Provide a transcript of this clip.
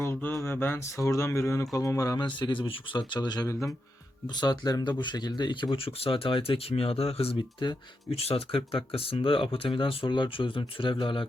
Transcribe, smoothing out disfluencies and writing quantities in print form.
Oldu ve ben sahurdan beri uyanık olmama rağmen 8,5 saat çalışabildim. Bu saatlerim de bu şekilde. 2,5 saat AYT kimyada hız bitti. 3 saat 40 dakikasında apotemiden sorular çözdüm türevle alakalı.